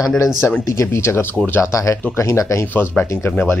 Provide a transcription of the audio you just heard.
170 के बीच अगर स्कोर जाता है तो कहीं ना कहीं फर्स्ट बैटिंग करने वाली